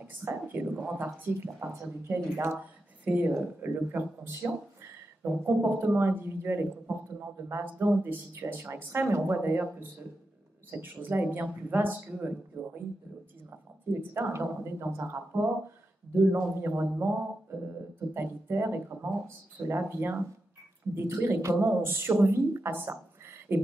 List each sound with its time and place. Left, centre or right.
0.2 s a man's voice: right
0.9 s speech: right
2.5 s a man's voice: right
7.8 s a man's voice: right
13.9 s a man's voice: right
18.1 s a man's voice: right